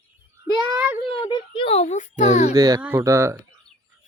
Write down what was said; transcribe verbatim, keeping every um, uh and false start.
দেখ নদীর কি অবস্থা। নদীতে এক ফোঁটা।